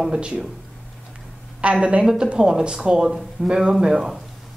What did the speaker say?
With you. And the name of the poem, it's called Mirror, Mirror.